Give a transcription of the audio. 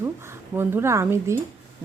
বন্ধুরা আমি দিই।